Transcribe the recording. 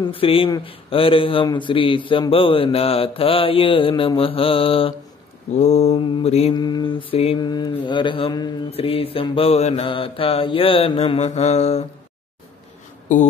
શ્રીમ અર્હમ શ્રી સંભવનાથાય નમઃ. ઓમ હ્રીં શ્રીમ અર્હમ શ્રી સંભવનાથાય નમઃ.